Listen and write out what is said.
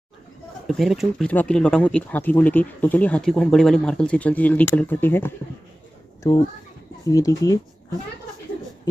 तो प्यारे बच्चों, फिर से मैं आपके लिए लौटा हूँ एक हाथी को लेके। तो चलिए हाथी को हम बड़े वाले मार्कर से जल्दी जल्दी कलर करते हैं। तो ये देखिए।